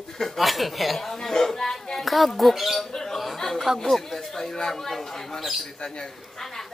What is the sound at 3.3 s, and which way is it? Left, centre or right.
Chuckle, centre.